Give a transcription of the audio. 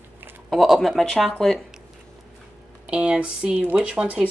I'm going to open up my chocolate and see which one tastes